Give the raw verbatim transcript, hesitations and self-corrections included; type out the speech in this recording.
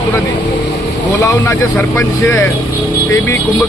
નથી. ભોલાવના જે સરપંચ છે તે બી કુંભ.